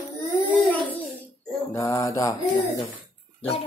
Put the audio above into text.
Dah, dah, dah, dah. Dah.